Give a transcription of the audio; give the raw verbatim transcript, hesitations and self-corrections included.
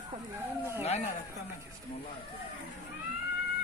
নাই না, রাখতাম না, মলা আছে।